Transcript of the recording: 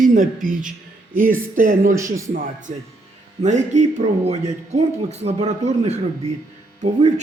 Піч ІСТ-016, на якій проводять комплекс лабораторних робіт по вивченню.